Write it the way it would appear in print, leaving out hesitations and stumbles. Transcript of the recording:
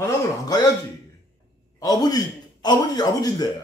하나는 안 가야지. 아버지, 아버지, 아버지인데.